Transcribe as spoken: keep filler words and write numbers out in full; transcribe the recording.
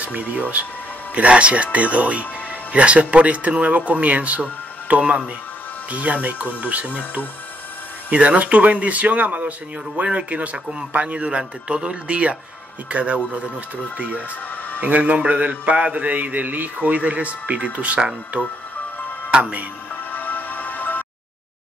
Mi Dios. Gracias te doy. Gracias por este nuevo comienzo. Tómame, guíame y condúceme tú. Y danos tu bendición, amado Señor bueno, y que nos acompañe durante todo el día y cada uno de nuestros días. En el nombre del Padre, y del Hijo, y del Espíritu Santo. Amén.